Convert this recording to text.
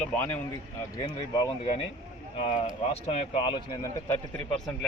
బాగానే ఉంది, గ్రీనరీ బాగుంది. కానీ రాష్ట్రం యొక్క ఆలోచన ఏంటంటే 33%